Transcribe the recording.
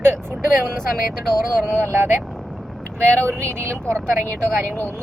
Food വരുന്ന സമയത്ത് door തുറന്നതല്ലാതെ വേറെ ഒരു രീതിയിലും പുറത്തിറങ്ങിയിട്ടോ കാര്യങ്ങളോ ഒന്നും.